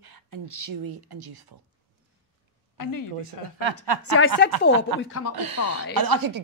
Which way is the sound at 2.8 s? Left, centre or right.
Left.